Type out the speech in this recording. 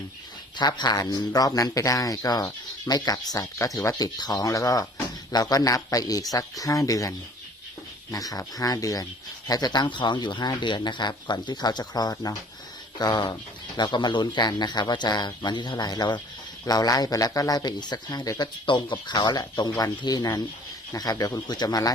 ถ้าผ่านรอบนั้นไปได้ก็ไม่กลับสัตว์ก็ถือว่าติดท้องแล้วก็เราก็นับไปอีกสัก5 เดือน นะครับ5 เดือนแพะจะตั้งท้องอยู่5 เดือนนะครับ ก่อนที่เขาจะคลอดเนาะ ก็เราก็มาลุ้นกันนะครับ ว่าจะวันที่เท่าไหร่เราไล่ไปแล้วก็ไล่ไปอีกสัก5 เดือนก็ตรงกับเขาแหละตรงวันที่นั้นนะครับ เดี๋ยวคุณครูจะมาไล่